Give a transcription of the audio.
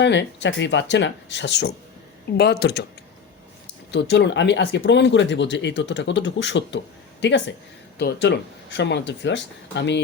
চাকরি পাচ্ছে না 772 জন। তো চলুন আমি আজকে প্রমাণ করে দেব যে এই তথ্যটা কতটুকু সত্য, ঠিক আছে? তো চলুন সম্মানিত ভিউয়ার্স, আমি